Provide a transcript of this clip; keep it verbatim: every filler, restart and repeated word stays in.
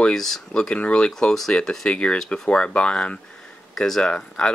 Always looking really closely at the figures before I buy them, because uh, I